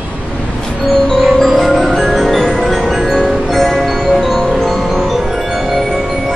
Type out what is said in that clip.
(no speech)